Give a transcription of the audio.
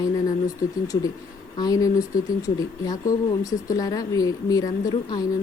ఆయనను స్తుతించుడి, ఆయనను స్తుతించుడి. యాకోబు వంశస్థులారా, మీరందరూ ఆయనను.